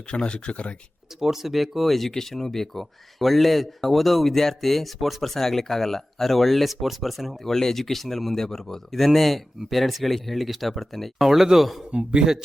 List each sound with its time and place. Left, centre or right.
0.1 s speech: left
1.2 s speech: centre
7.4 s speech: centre
11.2 s speech: centre
11.9 s speech: right